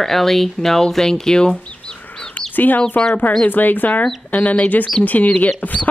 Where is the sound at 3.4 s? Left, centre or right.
Left.